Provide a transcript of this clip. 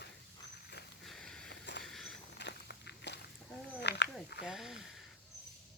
เออสวยจัง